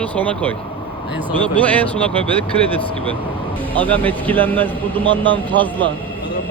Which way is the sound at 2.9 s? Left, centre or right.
Centre.